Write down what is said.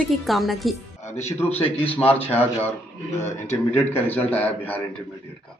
की कामना की। निश्चित रूप से 21 मार्च है आज और इंटरमीडिएट का रिजल्ट आया, बिहार इंटरमीडिएट का।